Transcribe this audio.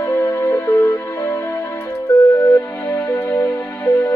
(no speech)